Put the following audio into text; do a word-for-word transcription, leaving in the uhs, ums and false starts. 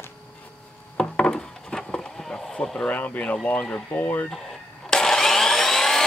Gotta flip it around, being a longer board.